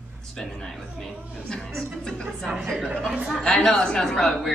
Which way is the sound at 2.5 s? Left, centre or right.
Centre.